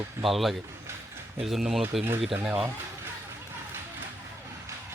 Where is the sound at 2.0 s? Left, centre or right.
Right.